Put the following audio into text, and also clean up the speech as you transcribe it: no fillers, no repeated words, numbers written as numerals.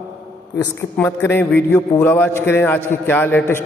Skip मत करें, video पूरा वॉच करें। आज की क्या लेटेस्ट।